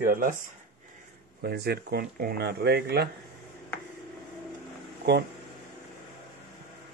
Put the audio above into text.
Tirarlas pueden ser con una regla, con.